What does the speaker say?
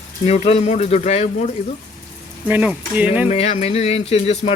Neutral mode ಇದು, drive mode ಇದು. Menu ಏನೇನು? ಮೆನು ಏನು ಚೇಂಜಸ್.